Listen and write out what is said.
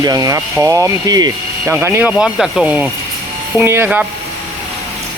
เรืองนะครับ พร้อมที่อย่างคันนี้ก็พร้อมจัดส่ง พรุ่งนี้นะครับ